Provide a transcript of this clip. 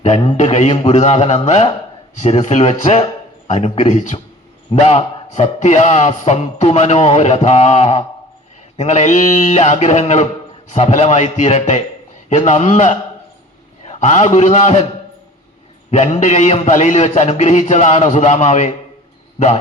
രണ്ട് കൈയും ഗുരുനാഥൻ അന്ന് ശിരസിൽ വെച്ച് അനുഗ്രഹിച്ചു. എന്താ? സത്യാ സന്തു മനോരഥ, നിങ്ങളെല്ലാ ആഗ്രഹങ്ങളും സഫലമായി തീരട്ടെ എന്നന്ന് ആ ഗുരുനാഥൻ രണ്ട് കൈയും തലയിൽ വെച്ച് അനുഗ്രഹിച്ചതാണ് സുദാമാവേ. ഇതാ.